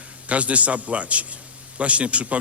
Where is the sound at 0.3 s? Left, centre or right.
Right.